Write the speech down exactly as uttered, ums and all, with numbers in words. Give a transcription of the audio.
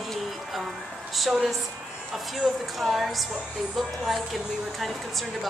He um, showed us a few of the cars, what they looked like, and we were kind of concerned about.